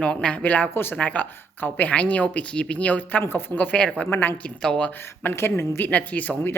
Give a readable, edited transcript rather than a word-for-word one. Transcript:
น้องนะ เวลาโฆษณาก็เข้าไปหาเยี่ยว ไปขี้ไปเยี่ยว ทำกาแฟ แล้วค่อยมานั่งกินต่อ มันแค่ 1 วินาที 2 วินา